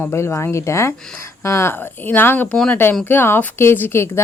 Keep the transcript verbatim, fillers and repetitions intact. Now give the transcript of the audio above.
Mobile வாங்கிட்டேன். நாங்கள் போன டைமுக்கு half KG cake தான்.